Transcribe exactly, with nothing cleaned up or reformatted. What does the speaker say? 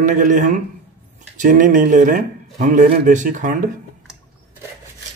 करने के लिए हम चीनी नहीं ले रहे हैं, हम ले रहे हैं देसी खांड।